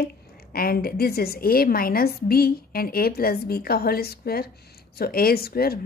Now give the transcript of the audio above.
And this is a minus b and a plus b का whole square, so a square.